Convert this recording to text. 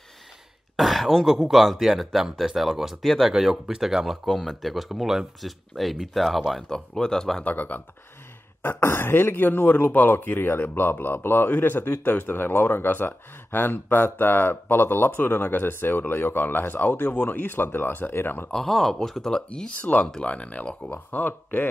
Onko kukaan tiennyt tämmöistä elokuvasta? Tietääkö joku? Pistäkää mulle kommenttia, koska mulla ei, siis ei mitään havaintoa. Luetaan vähän takakantta. Helgi on nuori lupaava kirjailija, bla bla bla. Yhdessä tyttöystävänsä Lauran kanssa hän päättää palata lapsuuden aikaiselle seudulle, joka on lähes autiovuono islantilaisessa erämaassa. Ahaa, voisiko tämä olla islantilainen elokuva? Oh.